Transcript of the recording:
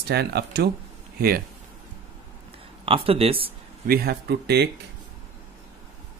Up to here. After this, we have to take